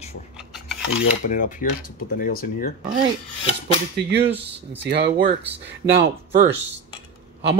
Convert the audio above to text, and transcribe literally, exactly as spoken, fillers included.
And you open it up here to put the nails in here. All right, let's put it to use and see how it works. Now, first, how